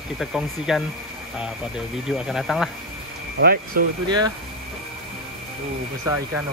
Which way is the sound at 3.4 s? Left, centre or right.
Right.